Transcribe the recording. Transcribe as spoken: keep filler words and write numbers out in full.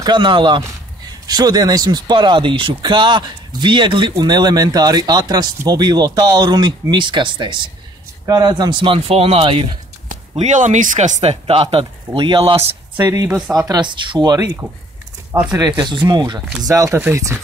Kanālā. Šodien es jums parādīšu, kā viegli un elementāri atrast mobilo tālruni miskastēs. Kā redzams, man fonā ir liela miskaste, tātad lielas cerības atrast šo rīku. Atcerieties uz mūža zelta teicienu.